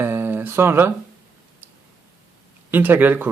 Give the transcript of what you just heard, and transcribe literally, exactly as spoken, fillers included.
Ee, sonra integrali.